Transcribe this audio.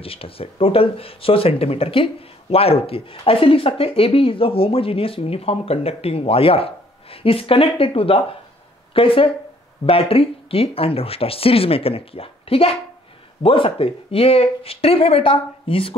Resistance है। Total 100 centimetre की wire होती है। ऐसे लिख सकते हैं AB is a homogeneous uniform conducting wire is connected to the, कैसे, बैटरी की and rheostat series में कनेक्ट किया, ठीक है। बोल सकते हैं ये स्ट्रिप है बेटा, इसको।